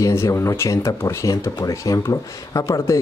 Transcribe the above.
Un 80% por ejemplo. Aparte de